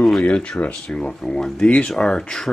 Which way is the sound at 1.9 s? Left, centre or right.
Centre.